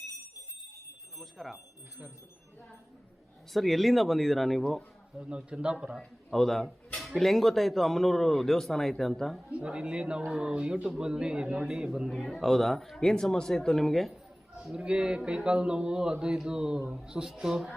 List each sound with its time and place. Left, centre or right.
1.2 s speech: centre
3.5 s speech: centre
5.2 s speech: right
6.3 s speech: centre
9.5 s a man's voice: right
12.0 s speech: centre
14.7 s a man's voice: centre